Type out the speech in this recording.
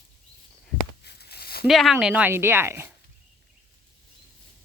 เด้ ฮังน้อยๆ นี่เด้อ้าย